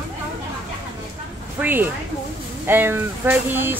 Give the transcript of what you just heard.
3 and 30.